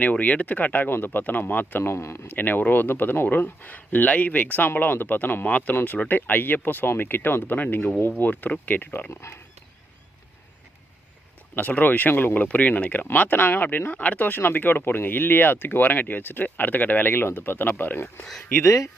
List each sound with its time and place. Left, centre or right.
0.0 s speech: left
1.8 s speech: left
2.2 s speech: left
8.9 s speech: left
11.5 s speech: left
18.6 s speech: left